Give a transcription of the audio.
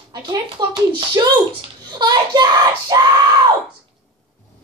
I can't fucking shoot! I can't shoot!